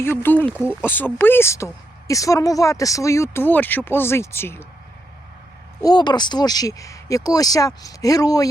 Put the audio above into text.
Думку особисту і сформувати свою творчу позицію, образ творчий якогось героя.